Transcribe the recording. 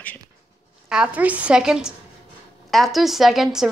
After seconds.